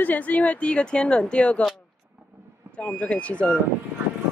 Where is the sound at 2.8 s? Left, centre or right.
Centre.